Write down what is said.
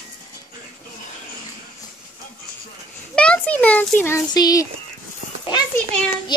Bouncy, bouncy, bouncy. Bouncy, bouncy.